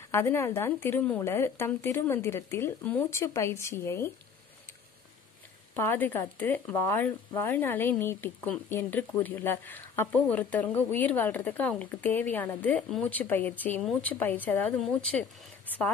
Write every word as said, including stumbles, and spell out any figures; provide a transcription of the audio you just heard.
அதனால்தான் திருமூலர் தம் திருமந்திரத்தில் மூச்சு பயிற்சியை பாதுகாத்து வாழ் வாழ்நாளை நீட்டிக்கும் என்று கூறியுள்ளார். அப்போ ஒருத்தவங்க உயிர் வாழ்றதுக்கு அவங்களுக்கு தேவையானது மூச்சு பயிற்சி. மூச்சு பயிற்சி அதாவது மூச்சு சுவா.